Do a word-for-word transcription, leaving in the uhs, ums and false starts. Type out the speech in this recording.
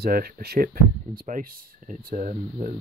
A, a ship in space. It's um,